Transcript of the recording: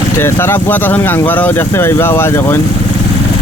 তে তারা বুয়াত আছইন গাংপারো, দেখতে পাইবা, ওয়া দেখইন।